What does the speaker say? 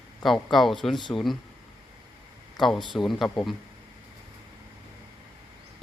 990090 ครับผม